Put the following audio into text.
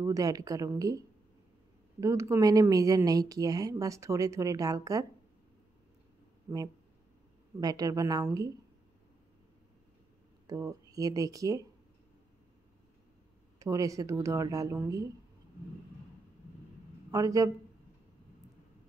दूध ऐड करूँगी। दूध को मैंने मेजर नहीं किया है, बस थोड़े थोड़े डालकर मैं बैटर बनाऊंगी। तो ये देखिए, थोड़े से दूध और डालूंगी। और जब